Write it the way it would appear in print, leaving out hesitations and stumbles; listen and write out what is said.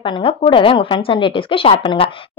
பண்ணுங்கள். கூடவே உங்கள் ஃப்ரெண்ட்ஸ் அண்ட் ரிலேட்டிவ்ஸ்க்கு ஷேர் பண்ணுங்கள்.